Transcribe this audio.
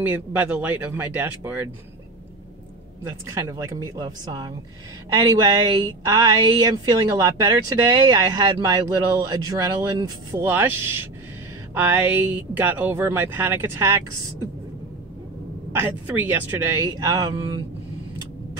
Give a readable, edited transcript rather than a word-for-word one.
Me by the light of my dashboard. That's kind of like a Meatloaf song. Anyway, I am feeling a lot better today. I had my little adrenaline flush. I got over my panic attacks. I had 3 yesterday.